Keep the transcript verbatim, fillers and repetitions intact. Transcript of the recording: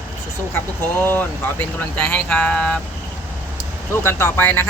สู้ๆครับทุกคนขอเป็นกำลังใจให้ครับ สู้กันต่อไปนะ